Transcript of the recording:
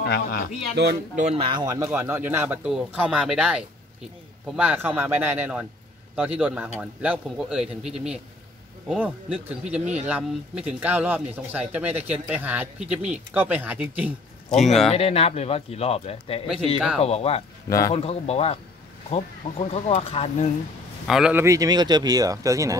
อ้าว โดนหมาหอนมาก่อนเนาะอยู่หน้าประตูเข้ามาไม่ได้พี่ผมว่าเข้ามาไม่ได้แน่นอน ตอนที่โดนหมาหอน แล้วผมก็เอ่ยถึงพี่จิมมี่โอ้นึกถึงพี่จิมมี่ลำไม่ถึง9รอบนี่สงสัยเจ้าแม่ตะเคียนไปหาพี่จิมมี่ก็ไปหาจริง ผม จริงเหรอ ไม่ได้นับเลยว่ากี่รอบเลยแต่ ไม่ถึง FC เขาก็บอกว่า นะ บางคนเขาก็บอกว่าครบบางคนเขาก็ว่าขาดหนึ่ง เอาแล้วพี่จิมมี่ก็เจอผีเหรอเจอที่ไหน